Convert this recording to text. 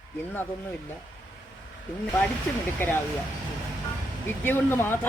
ഇന്നതൊന്നുമില്ല. ഇന്ന് പഠിച്ച് മിടുക്കരാകുക. വിദ്യ കൊണ്ട് മാത്രം.